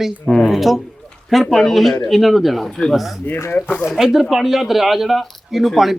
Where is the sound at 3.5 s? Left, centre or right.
Left.